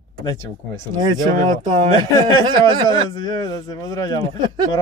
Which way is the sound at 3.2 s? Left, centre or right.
Centre.